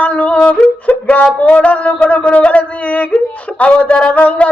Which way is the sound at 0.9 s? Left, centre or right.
Left.